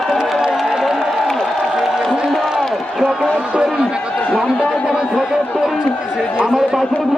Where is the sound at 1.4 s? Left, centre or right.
Centre.